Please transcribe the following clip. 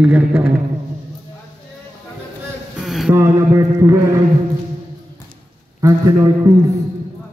Foul number 12, Antenor Cruz.